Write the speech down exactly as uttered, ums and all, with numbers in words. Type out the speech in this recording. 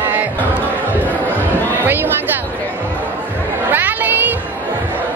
Where you wanna go? Riley!